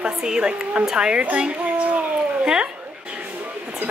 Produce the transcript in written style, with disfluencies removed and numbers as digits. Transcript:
Fussy, like I'm tired thing. Huh? Let's see if